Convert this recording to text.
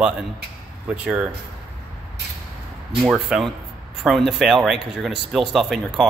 Button, which are more prone to fail, right? Because you're going to spill stuff in your car.